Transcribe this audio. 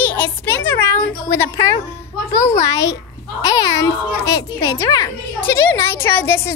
It spins around with a purple light and it spins around. To do nitro, this is